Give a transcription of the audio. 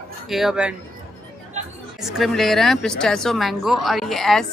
Hair band ice cream ले रहे हैं, पिस्ताचियो मैंगो, और ये।